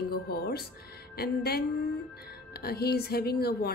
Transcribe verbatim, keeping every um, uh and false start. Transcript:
A horse, and then uh, he is having a.